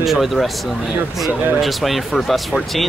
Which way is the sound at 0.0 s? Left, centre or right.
Centre.